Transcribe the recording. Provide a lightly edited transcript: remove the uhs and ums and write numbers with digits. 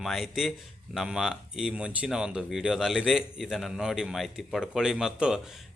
ಮಾಹಿತಿ ನಮ್ಮ ಈ ಮುಂಚಿನ ಒಂದು ವಿಡಿಯೋದಲ್ಲಿದೆ. ಇದನ್ನು ನೋಡಿ ಮಾಹಿತಿ ಪಡ್ಕೊಳ್ಳಿ. ಮತ್ತು